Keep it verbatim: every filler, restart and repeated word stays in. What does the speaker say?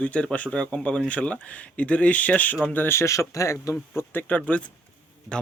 দুই চার পাঁচশো টাকা কম পাবেন ইনশাল্লাহ। ঈদের এই শেষ রমজানের শেষ সপ্তাহে একদম প্রত্যেকটা ড্রেস।